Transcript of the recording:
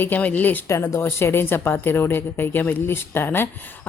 കഴിക്കാൻ വലിയ ഇഷ്ടമാണ്. ദോശയുടെയും ചപ്പാത്തിയുടെ കൂടെയൊക്കെ കഴിക്കാൻ വലിയ ഇഷ്ടമാണ്.